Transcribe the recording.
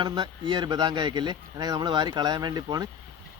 കാണുന്ന ഈ ഒരു ബദാം കായൊക്കെ അതിനൊക്കെ നമ്മൾ വാരി കളയാൻ വേണ്ടി പോണ്.